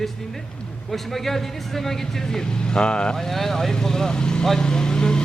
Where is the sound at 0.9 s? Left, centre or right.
Centre; by 3.1 s left.